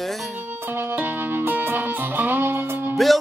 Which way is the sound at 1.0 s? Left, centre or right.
Right.